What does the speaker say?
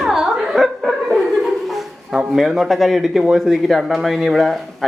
മേൽനോട്ടക്കാരി edit പോയ സ്ഥിതിക്ക് രണ്ടെണ്ണം ഇനി ഇവിടെ.